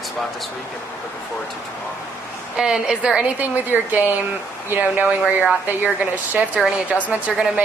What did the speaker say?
Spot this week and looking forward to tomorrow. And is there anything with your game, you know, knowing where you're at, that you're going to shift or any adjustments you're going to make?